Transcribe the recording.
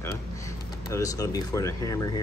Okay. So this is going to be for the hammer here.